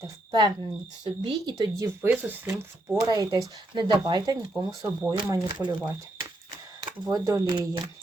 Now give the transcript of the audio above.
Впевнені в собі, і тоді ви з усім впораєтесь. Не давайте нікому собою маніпулювати. Водолії.